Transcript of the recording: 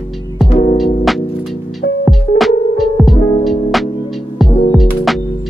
(no speech)